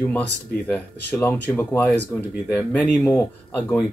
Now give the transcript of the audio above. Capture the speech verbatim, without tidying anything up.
You must be there. The Shillong Chamber Choir is going to be there. Many more are going.